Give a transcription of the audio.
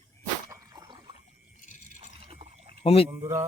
অমিত। বন্ধুরা।